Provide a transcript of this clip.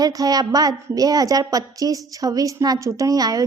થયા બાદ 2025-26ના ચૂંટણી.